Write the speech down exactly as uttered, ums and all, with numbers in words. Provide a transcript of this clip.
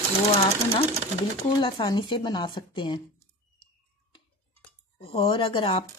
वो आप ना बिल्कुल आसानी से बना सकते हैं। और अगर आप।